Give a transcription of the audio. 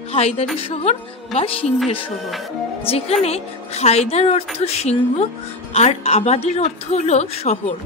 হায়দারি শহর বা সিংহের শহর, যেখানে হায়দার অর্থ সিংহ আর আবাদের অর্থ হলো শহর।